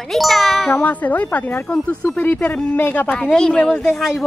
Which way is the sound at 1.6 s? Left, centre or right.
Centre.